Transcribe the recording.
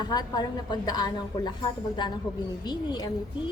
Lahat, parang napagdaanan ko lahat. Napagdaanan ko Binibini, MUP.